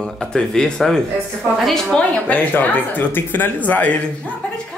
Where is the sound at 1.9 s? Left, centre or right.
Left.